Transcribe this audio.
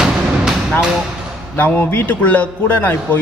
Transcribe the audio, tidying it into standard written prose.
நான் உன் வீட்டுக்குள்ளே கூட நான் இப்போ.